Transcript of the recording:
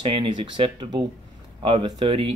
10 is acceptable, over 30